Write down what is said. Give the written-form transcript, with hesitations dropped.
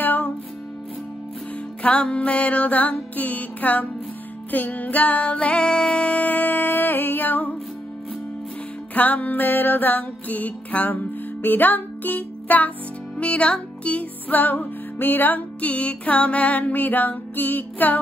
Come, little donkey, come, Tingalayo. Come, little donkey, come. Me donkey fast, me donkey slow, me donkey come and me donkey go.